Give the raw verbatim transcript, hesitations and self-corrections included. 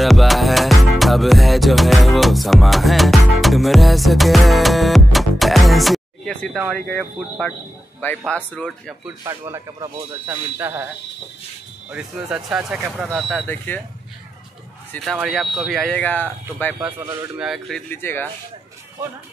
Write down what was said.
रबा है, अब है जो है वो समा है, तुम रह सके ऐसी। देखिए सीतामढ़ी का ये footpath bypass road या फुटपाथ वाला कपड़ा बहुत अच्छा मिलता है और इसमें से अच्छा अच्छा कपड़ा रहता है। देखिए सीतामढ़ी आप कभी आइएगा तो बाईपास वाला रोड में आकर खरीद लीजिएगा।